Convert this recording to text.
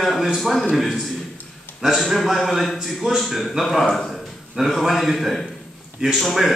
Муніципальної міліції, значить, ми маємо ці кошти направити на виховання дітей. І якщо ми